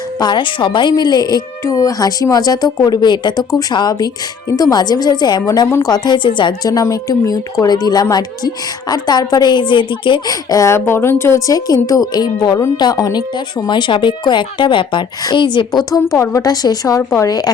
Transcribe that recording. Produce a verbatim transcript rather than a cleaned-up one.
পাড়ার সবাই মিলে একটু হাসি মজা তো করবে, এটা তো খুব স্বাভাবিক, কিন্তু মাঝে মাঝে যে এমন এমন কথা হয়েছে যার জন্য আমি একটু মিউট করে দিলাম আর কি। আর তারপরে এই যে এদিকে বরণ চলছে, কিন্তু এই বরণটা অনেকটা সময় সাপেক্ষ একটা ব্যাপার। এই যে প্রথম পর্বটা শেষ হওয়ার পরে।